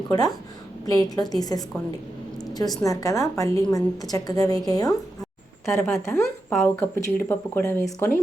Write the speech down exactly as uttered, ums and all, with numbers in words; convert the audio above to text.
కూడా ప్లేట్లో తీసేసుకోండి. చూస్తున్నారు కదా, పల్లి ఎంత చక్కగా వేగాయో. తర్వాత పావు కప్పు జీడిపప్పు కూడా వేసుకొని.